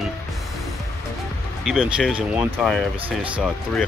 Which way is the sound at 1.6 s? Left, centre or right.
Centre.